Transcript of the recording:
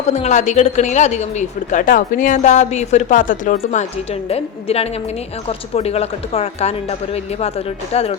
അപ്പോൾ നിങ്ങൾ അധികം എടുക്കണമെങ്കിൽ അധികം ബീഫ് എടുക്കാം കേട്ടോ. പിന്നെ ഞാൻ ആ ബീഫ് ഒരു പാത്രത്തിലോട്ട് മാറ്റിയിട്ടുണ്ട്. ഇതിലാണ് നമുക്കിനി കുറച്ച് പൊടികളൊക്കെ ഇട്ട് കുഴക്കാനുണ്ട്. അപ്പോൾ ഒരു വലിയ പാത്രത്തിലിട്ടിട്ട് അതിലോട്ട്